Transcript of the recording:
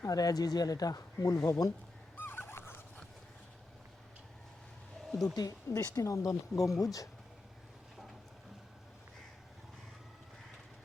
আর as usual এটা মূল ভবন, দুটি দৃষ্টিনন্দন গম্বুজ।